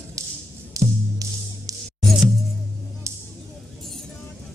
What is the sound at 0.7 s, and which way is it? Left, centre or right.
Music, right.